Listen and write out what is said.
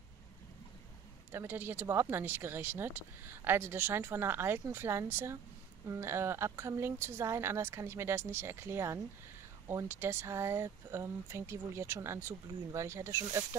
Damit hätte ich jetzt überhaupt noch nicht gerechnet. Also das scheint von einer alten Pflanze ein Abkömmling zu sein. Anders kann ich mir das nicht erklären. Und deshalb fängt die wohl jetzt schon an zu blühen, weil ich hatte schon öfter